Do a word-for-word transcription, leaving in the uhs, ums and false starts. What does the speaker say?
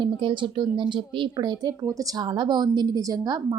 నిమ్మకాయల చెట్టు ఉందని చెప్పి ఇప్పుడైతే పూత చాలా బాగుంది నిజంగా.